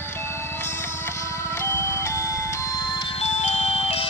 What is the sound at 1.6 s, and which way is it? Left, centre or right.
Music, centre.